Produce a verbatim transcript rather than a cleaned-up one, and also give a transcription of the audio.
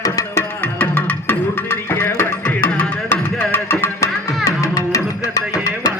வாழலாமா? ஊர் சிரிக்க வச்சிடாத தங்கரத்தினமே, நாம ஒழுக்கத்தையே.